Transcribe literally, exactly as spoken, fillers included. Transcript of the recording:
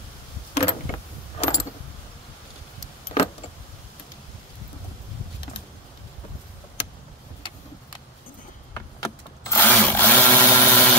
(no speech)